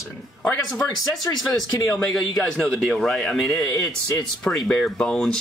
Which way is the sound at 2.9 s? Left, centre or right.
Centre.